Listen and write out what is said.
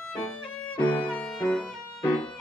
(no speech)